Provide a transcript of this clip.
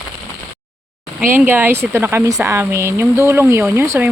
Ayan guys, ito na kami sa amin. Yung dulong yon, yung sa may